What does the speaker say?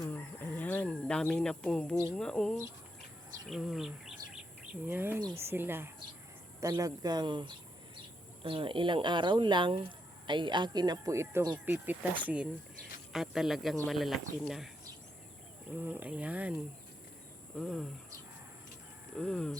Ayan, dami na pong bunga, oh. Ayan sila. Talagang ilang araw lang ay akin na po itong pipitasin at talagang malalaki na. Ayan.